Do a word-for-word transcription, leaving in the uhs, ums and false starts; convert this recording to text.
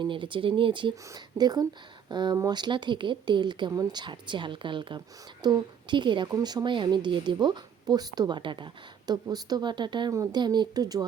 নেড়ে চেড়ে নিয়েছি। দেখুন, মশলা থেকে তেল কেমন ছাড়ছে হালকা হালকা। তো ঠিক এরকম সময় আমি দিয়ে দেব পোস্ত বাটাটা। তো পোস্ত বাটাটার মধ্যে আমি একটু জল।